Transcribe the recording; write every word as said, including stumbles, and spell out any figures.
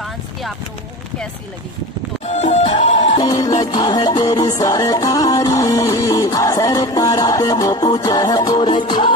Dance की आप लोगों को कैसी लगी। तो लगी है तेरी सरकारी सरकारा ते मोकू जयपुर।